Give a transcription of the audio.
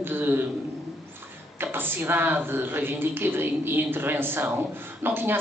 Capacidade reivindicativa e intervenção não tinha.